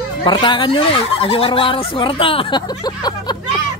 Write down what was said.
Partakan nyo ni. Agi warwaras kwarta.